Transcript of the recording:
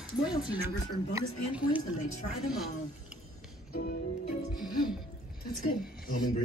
Loyalty members earn bonus pan coins when they try them all. That's good.